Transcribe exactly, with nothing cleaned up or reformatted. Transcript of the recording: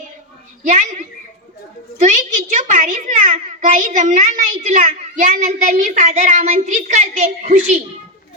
या तुई किच्चू पारिस ना, काही जमणार नाही तुला. यानंतर मी सादर आमंत्रित करते खुशी.